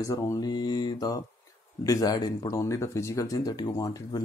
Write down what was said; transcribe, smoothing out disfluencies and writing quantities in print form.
Only the desired input, only the physical change that you want, it will.